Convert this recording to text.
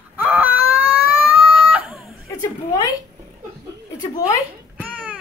It's a boy? It's a boy?